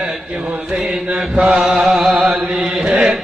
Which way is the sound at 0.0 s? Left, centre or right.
Right.